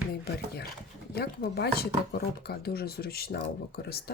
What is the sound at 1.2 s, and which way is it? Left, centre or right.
Speech, left.